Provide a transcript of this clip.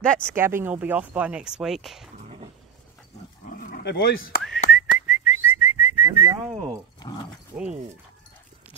That scabbing will be off by next week. Hey boys. Hello. Oh.